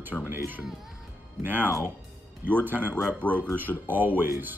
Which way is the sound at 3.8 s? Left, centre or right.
Right.